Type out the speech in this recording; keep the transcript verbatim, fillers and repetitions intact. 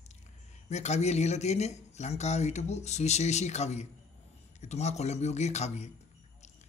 මේ කවිය ලියලා තියෙන්නේ ලංකාවේ හිටපු සුවිශේෂී කවියෙක්. එතුමා කොළඹ යුගයේ කවියෙක්.